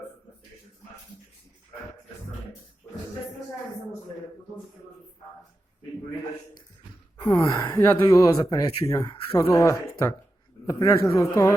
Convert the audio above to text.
Присутності вище зазначених осіб. Представник. Щось вважаємо за можливе продовжити розгляд справи. Відповідач. Ой, я даю заперечення щодо так. Заперечення щодо того,